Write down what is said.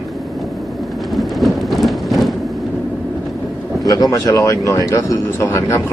แล้วก็มาชะลออีกหน่อยก็คือสะพานข้าม